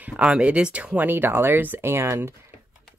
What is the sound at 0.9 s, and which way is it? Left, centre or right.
Speech, right.